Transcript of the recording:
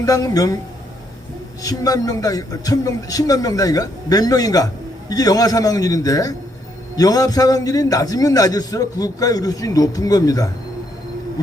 명당 10만 명당, 1000명, 10만 명당인가? 몇 명인가? 이게 영아 사망률인데, 영아 사망률이 낮으면 낮을수록 그 국가의 의료 수준이 높은 겁니다.